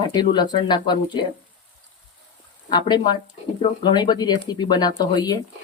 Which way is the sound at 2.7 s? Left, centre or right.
Centre.